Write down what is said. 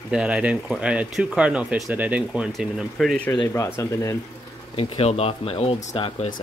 that I didn't, I had two cardinalfish that I didn't quarantine, and I'm pretty sure they brought something in and killed off my old stockless.